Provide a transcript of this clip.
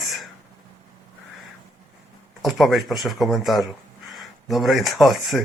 Odpowiedź proszę w komentarzu. Dobrej nocy.